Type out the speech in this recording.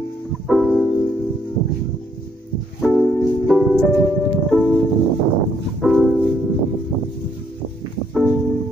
(no speech)